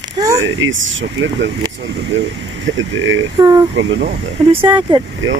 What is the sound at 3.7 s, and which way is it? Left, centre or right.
Speech, right.